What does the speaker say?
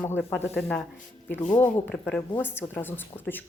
Могли падати на підлогу при перевозці, от разом з курточкою.